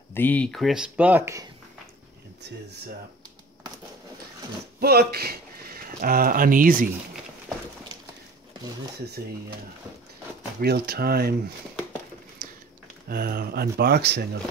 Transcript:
The Chris Buck. It's his book, Uneasy. Well, this is a real-time unboxing of